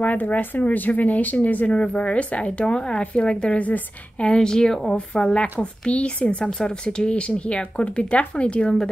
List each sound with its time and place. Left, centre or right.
0.0 s speech: left
4.4 s speech: centre